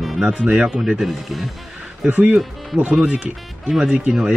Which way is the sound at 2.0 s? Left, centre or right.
Right.